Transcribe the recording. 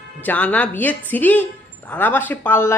জানা বিয়ের সিঁড়ি, তার আবার সে পাল্লা।